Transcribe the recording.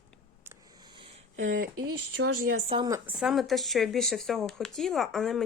І що ж я саме те, що я більше всього хотіла, але мені.